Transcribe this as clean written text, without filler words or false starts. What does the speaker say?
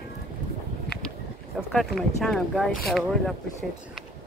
Subscribe to my channel, guys. I really appreciate.